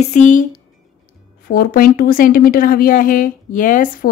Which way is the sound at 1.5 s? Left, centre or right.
Left.